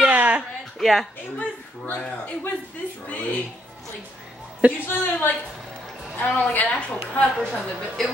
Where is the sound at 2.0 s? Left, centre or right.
Left.